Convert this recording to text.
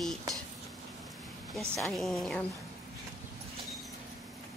Yes, I am.